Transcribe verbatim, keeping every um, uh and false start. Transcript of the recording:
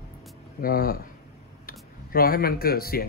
ก็ รอให้มันเกิดเสียง